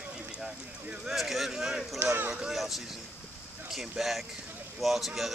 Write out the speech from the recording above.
It's good, you know, we put a lot of work in the off season. We came back, we're all together.